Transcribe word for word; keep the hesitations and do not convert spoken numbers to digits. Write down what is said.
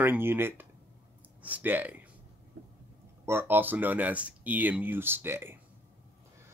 Unit stay, or also known as E M U stay.